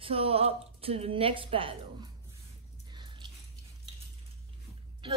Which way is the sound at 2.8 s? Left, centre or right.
Centre.